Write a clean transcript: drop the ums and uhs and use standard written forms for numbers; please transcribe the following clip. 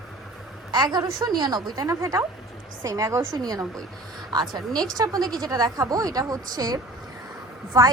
1199, তাই না ভাইটাও সেম 1199। আচ্ছা, নেক্সট আপনাদেরকে যেটা দেখাবো এটা হচ্ছে।